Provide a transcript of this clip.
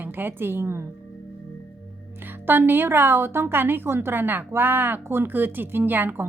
อย่างแท้จริง ตอนนี้เราต้องการให้คุณตระหนักว่าคุณคือจิตวิญญาณของ